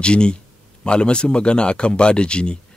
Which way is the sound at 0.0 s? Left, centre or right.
Left.